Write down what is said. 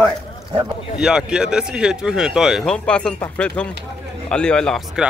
E aqui é desse jeito, viu, gente? Olha, vamos passando pra frente, vamos ali, olha lá, as